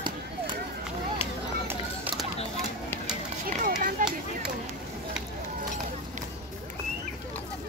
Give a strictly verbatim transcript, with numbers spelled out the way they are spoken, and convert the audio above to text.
Itu tante di situ.